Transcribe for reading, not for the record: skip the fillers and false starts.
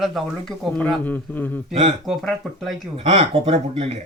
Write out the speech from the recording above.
जावलो की कोपरा. ते कोपरा तुटलाय की हो. हा, कोपरा फुटलेले.